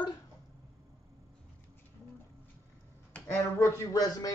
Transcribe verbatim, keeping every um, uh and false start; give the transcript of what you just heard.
And a rookie resume.